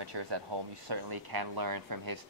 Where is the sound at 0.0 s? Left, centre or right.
Right.